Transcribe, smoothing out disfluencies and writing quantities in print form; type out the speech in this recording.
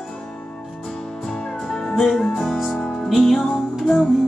There's neon glowing.